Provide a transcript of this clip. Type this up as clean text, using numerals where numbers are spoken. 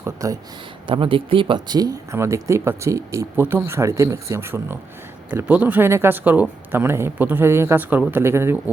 করতে হয়। তা আমরা দেখতেই পাচ্ছি এই প্রথম সারিতে ম্যাক্সিমাম 0। তাহলে প্রথম সারি নিয়ে কাজ করবো, তার মানে প্রথম সারি নিয়ে কাজ করবো, তাহলে এখানে যদি